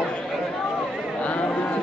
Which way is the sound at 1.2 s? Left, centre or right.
Left.